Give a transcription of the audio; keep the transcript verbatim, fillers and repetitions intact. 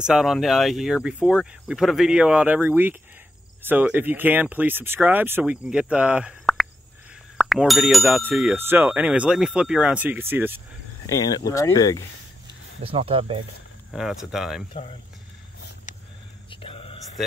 Out on uh, here before. We put a video out every week, so if you can, please subscribe so we can get the more videos out to you. So anyways, let me flip you around so you can see this. And it looks big. It's not that big. Oh, it's a dime. Dime. It's thick.